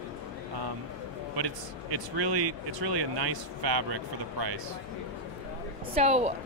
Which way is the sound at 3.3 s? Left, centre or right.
Right.